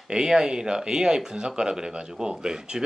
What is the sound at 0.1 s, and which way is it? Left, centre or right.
Speech, centre.